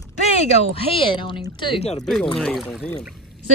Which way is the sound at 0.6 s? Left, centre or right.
Left.